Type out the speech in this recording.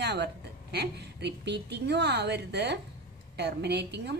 ആവരുത്, റിപ്പീറ്റിങ്ങും ആവരുത്, ടെർമിനേറ്റിങ്ങും.